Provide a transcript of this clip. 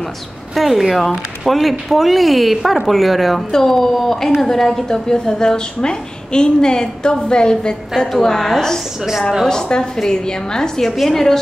Μας. Τέλειο. Πολύ, πολύ, πάρα πολύ ωραίο. Το ένα δωράκι το οποίο θα δώσουμε είναι το Velvet Tatouage, μπράβο, στα φρύδια μας, η οποία είναι ροζ.